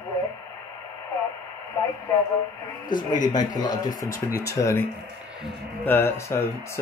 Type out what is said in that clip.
Doesn't really make a lot of difference when you turn it. So it's